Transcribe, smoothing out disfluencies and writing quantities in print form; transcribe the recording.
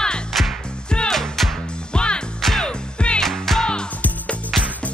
1, 2, 1, 2, 3, 4.